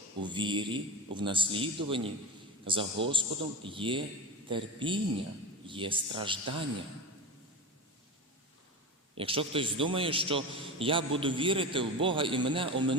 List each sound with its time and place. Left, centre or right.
0.2 s a man's voice: centre
9.1 s a man's voice: centre